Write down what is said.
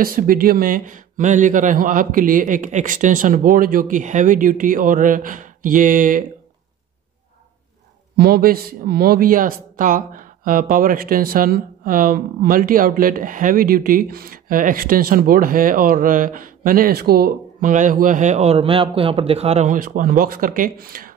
इस वीडियो में मैं लेकर आया हूं आपके लिए एक एक्सटेंशन बोर्ड जो कि हैवी ड्यूटी और ये Mobiastar power extension multi outlet heavy duty extension board है और मैंने इसको मंगाया हुआ है और मैं आपको यहाँ पर दिखा रहा हूँ इसको अनबॉक्स करके।